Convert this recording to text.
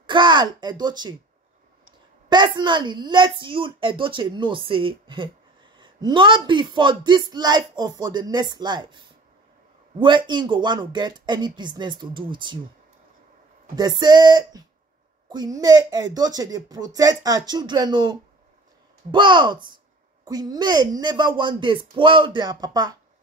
Carl Edochie personally let Yul Edochie know say no be for this life or for the next life where him go want to get any business to do with you. They say Queen May Edochie dey protect her children o, but Queen May never one day spoil their papa.